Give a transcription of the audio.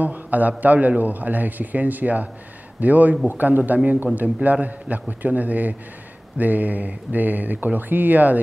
Adaptable a las exigencias de hoy, buscando también contemplar las cuestiones de ecología,